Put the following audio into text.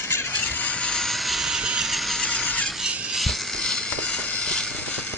(no speech)